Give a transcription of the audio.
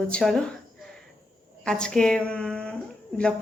চলো আজকে ব্লগটা।